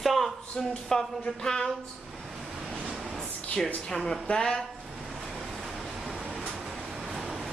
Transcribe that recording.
£1,500. Security camera up there.